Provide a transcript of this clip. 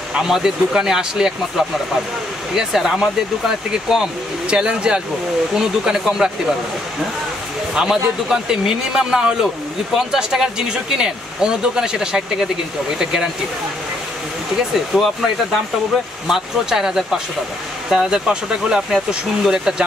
আমাদের দোকানে আসলে একমাত্র আপনারা পাবেন, ঠিক আছে? আর আমাদের দোকানের থেকে কম চ্যালেঞ্জে আসবো, কোনো দোকানে কম রাখতে পারবেন না। আমাদের দোকানতে মিনিমাম না হলেও যদি 50 টাকার জিনিসও কিনেন, অন্য দোকানে সেটা 60 টাকাতে কিনতে হবে, এটা গ্যারান্টি, ঠিক আছে? তো আপনার এটা দামটা পড়বে মাত্র 4500 টাকা। 4500 টাকা হলে আপনি এত সুন্দর একটা।